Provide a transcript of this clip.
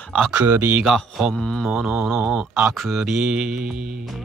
あくびが本物のあくび。